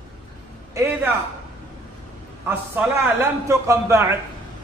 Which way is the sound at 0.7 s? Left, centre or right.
Centre.